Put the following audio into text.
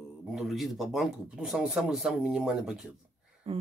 Ну, там реквизиты по банку, ну, самый-самый минимальный пакет.